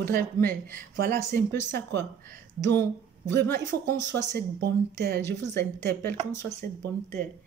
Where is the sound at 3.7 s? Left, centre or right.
Right.